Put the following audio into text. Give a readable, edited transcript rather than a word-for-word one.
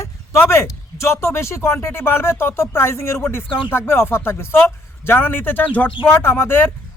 তবে যত বেশি কোয়ান্টিটি বাড়বে তত প্রাইসিং এর উপর ডিসকাউন্ট থাকবে, অফার থাকবে। সো যারা নিতে চান ঝটপট আমাদের।